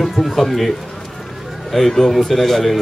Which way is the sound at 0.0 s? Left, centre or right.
Centre.